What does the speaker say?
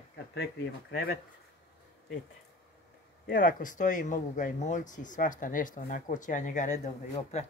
Kad prekrijemo krevet, vidite. Jer ako stoji, mogu ga i moljci i svašta nešto, onako ću ja njega redovno i oprati.